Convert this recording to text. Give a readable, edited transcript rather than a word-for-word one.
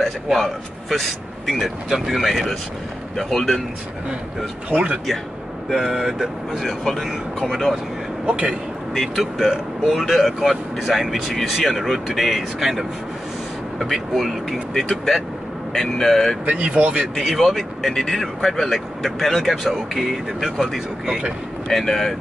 I said, wow, first thing that jumped into my head was the Holdens. There was Holden? Yeah. The what is it, Holden Commodore or something like that. Okay. They took the older Accord design, which if you see on the road today is kind of a bit old looking. They took that and they evolve it. They evolved it and they did it quite well. Like the panel gaps are okay, the build quality is okay. And